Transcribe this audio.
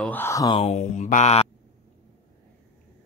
Home. Bye.